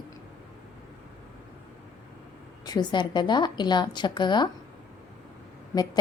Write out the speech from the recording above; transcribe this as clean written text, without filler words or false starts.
చూసారు కదా, ఇలా చక్కగా మెత్త.